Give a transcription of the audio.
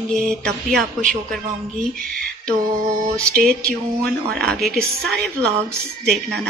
तब भी आपको शो करवाऊंगी। तो स्टे ट्यून और आगे के सारे व्लॉग्स देखना।